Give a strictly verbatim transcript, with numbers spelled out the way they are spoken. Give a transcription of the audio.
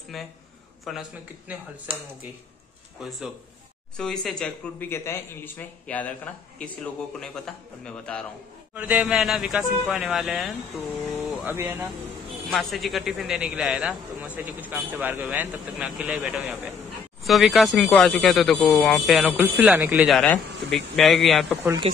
में फर्नेस में कितने हलचल हो गई, गजब। सो इसे जैकफ्रूट भी कहते हैं इंग्लिश में, याद रखना, किसी लोगों को नहीं पता पर मैं बता रहा हूँ। थोड़ी देर में है ना विकास सिंह को आने वाले हैं, तो अभी है ना मास्टर जी का टिफिन देने के लिए आया था, तो मास्टर जी कुछ काम से बाहर गए हुए हैं, तब तक मैं अकेला ही बैठा हूँ यहाँ पे। सो विकास सिंह को आ चुका है, तो देखो वहाँ पे है ना कुल्फी लाने के लिए जा रहे हैं, तो बैग यहाँ पे खोल के।